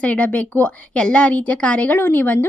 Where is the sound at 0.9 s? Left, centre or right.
Centre.